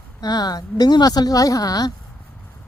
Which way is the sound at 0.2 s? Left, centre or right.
Left.